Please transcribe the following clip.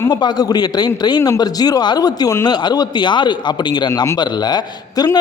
நம்ம பார்க்கக்கூடிய train number 06166 அப்படிங்கிற நம்பரில்.